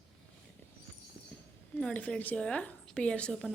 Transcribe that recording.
ನೋಡಿ ಫ್ರೆಂಡ್ಸ್, ಇವಾಗ pears open.